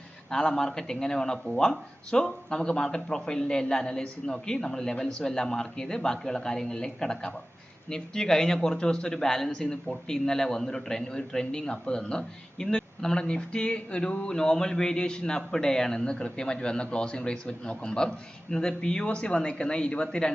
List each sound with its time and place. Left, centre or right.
0.3 s speech: centre